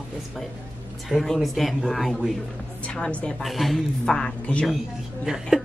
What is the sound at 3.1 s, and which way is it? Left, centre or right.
Speech, left.